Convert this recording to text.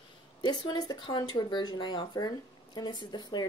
This one is the contoured version I offer, and this is the flared